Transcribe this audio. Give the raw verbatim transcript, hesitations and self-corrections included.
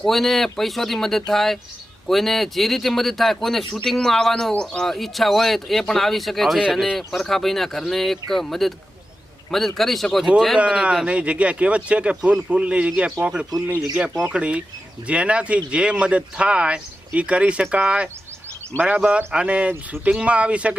કોઈને પૈસાથી મદદ થાય, કોઈને જે રીતે મદદ થાય, કોઈને શૂટિંગમાં આવવાનો અ, ઈચ્છા હોય તો એ પણ આવી શકે છે આવી શકે. અને પરખાભાઈના ઘરને એક મદદ મદદ કરી શકો છો ફૂલ જેમ બને તેમ. ની જગ્યાએ કહેવત છે કે ફૂલ ફૂલની જગ્યાએ પોખડી, ફૂલની જગ્યાએ પોખડી, જેનાથી જે મદદ થાય એ કરી શકાય, બરાબર. અને શૂટિંગમાં આવી શકે.